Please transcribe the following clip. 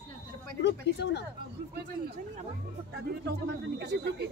Group खिचौँ न। टाउको मात्र निकालेर।